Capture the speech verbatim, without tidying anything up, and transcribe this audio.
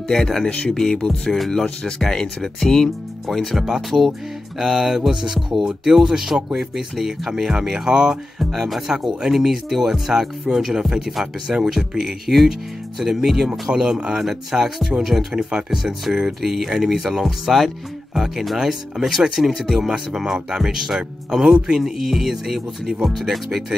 Dead, and it should be able to launch this guy into the team or into the battle. Uh, what's this called? Deals a shockwave, basically Kamehameha. Um, attack all enemies, deal attack three hundred thirty-five percent, which is pretty huge, to the medium column, and attacks two hundred twenty-five percent to the enemies alongside. Okay, nice. I'm expecting him to deal massive amount of damage, so I'm hoping he is able to live up to the expectations.